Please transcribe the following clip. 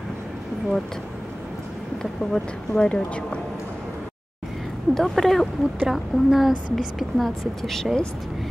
Вот. Такой вот ларечек. Доброе утро! У нас без 15 6.